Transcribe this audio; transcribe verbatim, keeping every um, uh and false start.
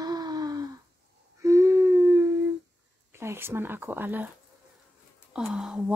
Hm. Gleich ist mein Akku alle. Oh, wow.